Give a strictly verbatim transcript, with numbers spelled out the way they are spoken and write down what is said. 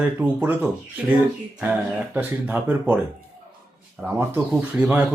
একটু উপরে তো সিঁড়ি, হ্যাঁ একটা সিঁড়ি ধাপের পরে। আর আমার তো খুব সিঁড়ি ভাঙা।